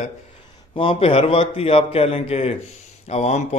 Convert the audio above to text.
वहाँ पे हर वक्त ही आप कह लें कि आवाम।